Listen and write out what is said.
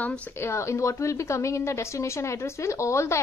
Comes in what will be coming in the destination address field, all the